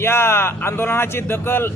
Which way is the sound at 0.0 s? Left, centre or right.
Left.